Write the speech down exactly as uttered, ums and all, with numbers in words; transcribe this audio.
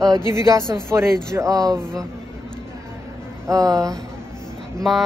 Uh, give you guys some footage of uh, my.